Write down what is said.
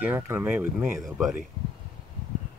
You're not gonna mate with me, though, buddy.